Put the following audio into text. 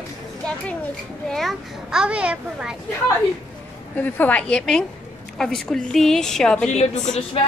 Shopping i København, og vi er på vej. Nu er vi på vej hjem, ikke? Og vi skulle lige shoppe lidt. Du kan desværre.